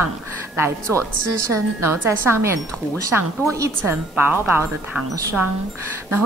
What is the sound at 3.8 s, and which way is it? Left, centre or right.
Speech, right.